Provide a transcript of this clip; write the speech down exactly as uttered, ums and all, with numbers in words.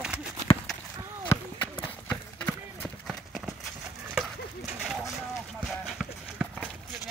Oh no, my bad.